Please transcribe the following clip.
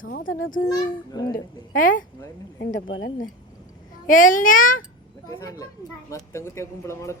സാധനത് ഉണ്ട്. എന്റെ പോലെ തന്നെ. മത്തം കുത്തിയ കുമ്പളം.